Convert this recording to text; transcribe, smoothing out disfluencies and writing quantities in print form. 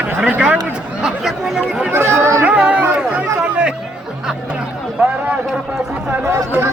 अरे काय 12,000 रुपयाची चालू असलेली.